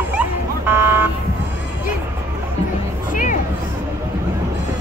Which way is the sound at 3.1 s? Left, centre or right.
Left.